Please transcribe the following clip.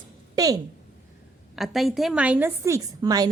10. आता इथे -6 मायनस.